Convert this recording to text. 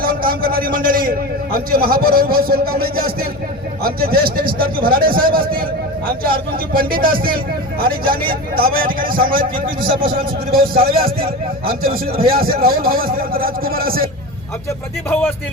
लावून काम करणारी मंडळी, आमचे महापौर भाऊ सोनकांबळे जे असतील, आमचे ज्येष्ठ सिद्धार्थी भराडे साहेब असतील, आमचे अर्जुनजी पंडित असतील आणि ज्यांनी ताबा या ठिकाणी सांभाळत 21 दिवसापासून सुधीर भाऊ साळवे असतील, आमचे विश्वनाथ भैया असेल, राहुल भाऊ असतील, आमचे राजकुमार असेल, आमचे प्रदीप भाऊ असतील.